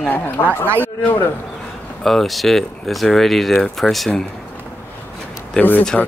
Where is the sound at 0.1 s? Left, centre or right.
Left.